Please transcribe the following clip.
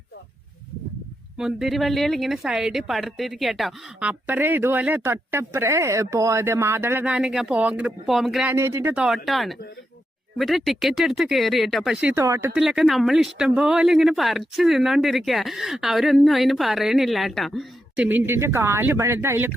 മുന്തിരിവള്ളികൾ ഇങ്ങനെ സൈഡിൽ പടർത്തിയിരിക്കുക കേട്ടോ. അപ്പറേ ഇതുപോലെ തൊട്ടപ്പുറേ മാതളനാരങ്ങ പോംഗ്രാനേറ്റിന്റെ തോട്ടമാണ്. ഇവിടെ ടിക്കറ്റ് എടുത്ത് കയറി കേട്ടോ. പക്ഷെ ഈ തോട്ടത്തിലൊക്കെ നമ്മൾ ഇഷ്ടം പോലെ ഇങ്ങനെ പറിച്ചു തിന്നോണ്ടിരിക്കുക. അവരൊന്നും അതിന് പറയണില്ല കേട്ടോ. സിമെന്റിന്റെ കാല് പഴുത്ത് അതിൽ.